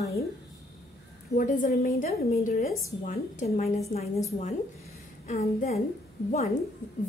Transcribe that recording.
What is the remainder? Remainder is 1. 10 minus 9 is 1. And then 1.